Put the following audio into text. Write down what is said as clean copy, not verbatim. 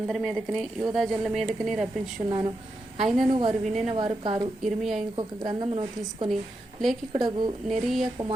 అందరి మీదకిని యూదాజనుల మీదకిని రప్పించుచున్నాను. అయినను వారు వినిన వారు కారు. యిర్మీయా ఇంకొక గ్రంథమును తీసుకొని లేఖికుడగు నెరీయా.